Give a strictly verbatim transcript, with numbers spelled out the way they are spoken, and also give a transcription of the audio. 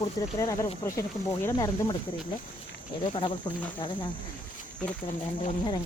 கொடுத்துருக்கிறார். அவர் ஆப்ரேஷனுக்கும் போகையில் மருந்தும் எடுக்கிறதில்லை. ஏதோ கடவுள் புண்ணியத்தால் நான் இருக்கிறேன். ரெண்டு.